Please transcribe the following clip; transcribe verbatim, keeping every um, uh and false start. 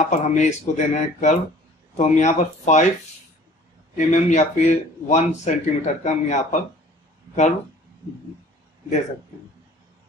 पर हमें इसको देना है कर्व, तो हम यहाँ पर five M M या फिर वन सेंटीमीटर का हम यहाँ पर कर्व दे सकते हैं।